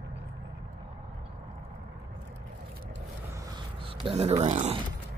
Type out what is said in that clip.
Spin it around.